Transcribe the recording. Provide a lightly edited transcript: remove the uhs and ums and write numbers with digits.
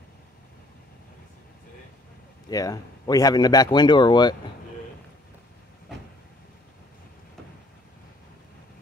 Yeah. Well, you have it in the back window or what? Yeah.